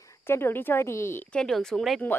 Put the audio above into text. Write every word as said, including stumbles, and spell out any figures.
Trên đường đi chơi thì trên đường xuống đây mọi.